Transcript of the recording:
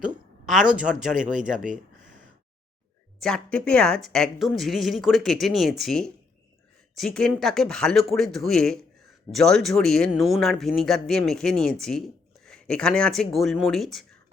আরও ঝরঝরে হয়ে যাবে। 4টে পেঁয়াজ একদম ঝিরিঝিরি করে কেটে নিয়েছি। চিকেনটাকে ভালো করে ধুয়ে জল ঝরিয়ে নুন আর ভিনিগার দিয়ে মেখে নিয়েছি। এখানে আছে গোলমরিচ।